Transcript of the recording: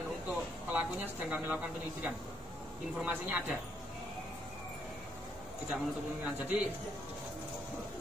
Untuk pelakunya sedang kami lakukan penyelidikan. Informasinya ada. Tidak menutup kemungkinan. Jadi.